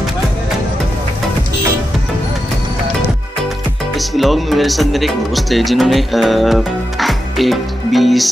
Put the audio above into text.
इस व्लॉग में मेरे साथ मेरे एक दोस्त थे जिन्होंने एक 20।